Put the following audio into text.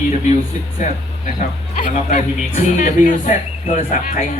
TWZ นะครับมารับได้ที่มี TWZ โทรศัพท์ใคร